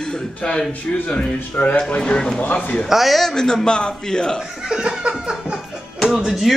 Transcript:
Put a tie and shoes on you and start acting like you're in the mafia. I am in the mafia! Little did you